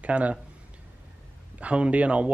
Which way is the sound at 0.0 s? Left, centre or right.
Right.